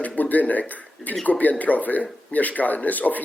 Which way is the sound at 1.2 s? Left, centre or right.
Left.